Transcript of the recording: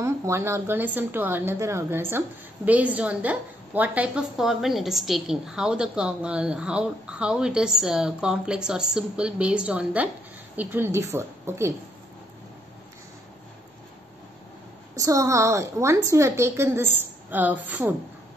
One organism to another organism based on the what type of carbon it is taking, how it is complex or simple, based on that it will differ. Okay. So once you have taken this food,